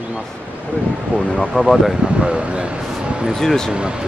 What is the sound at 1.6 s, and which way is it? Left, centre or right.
Speech, right.